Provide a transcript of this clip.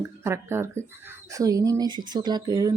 கரெக்டாக இருக்குது. ஸோ இனிமேல் 6 o'clock எழுந்து.